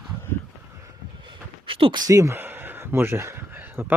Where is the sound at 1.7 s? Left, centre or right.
Right.